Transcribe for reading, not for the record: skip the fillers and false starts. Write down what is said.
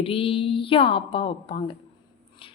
பெரிய ஆப்பாக வைப்பாங்க.